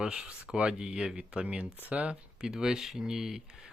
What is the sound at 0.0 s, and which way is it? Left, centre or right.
Speech, centre.